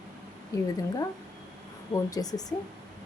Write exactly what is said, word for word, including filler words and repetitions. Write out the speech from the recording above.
ఈ విధంగా ఫోల్డ్ చేసేసి.